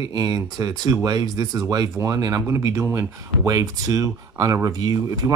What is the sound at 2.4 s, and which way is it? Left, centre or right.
Speech, right.